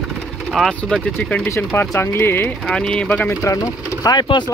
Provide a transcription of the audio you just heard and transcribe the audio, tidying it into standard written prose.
आज सुद्धा त्याची कंडिशन फार चांगली आहे. आणि बघा मित्रांनो, हाय फर्स्ट.